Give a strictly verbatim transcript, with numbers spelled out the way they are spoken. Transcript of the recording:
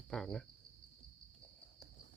เปล่านะ